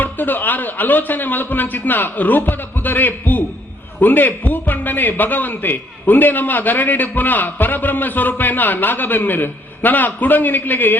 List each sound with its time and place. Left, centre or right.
0.0 s a man's voice: left